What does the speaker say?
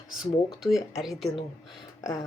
Всмоктує рідину.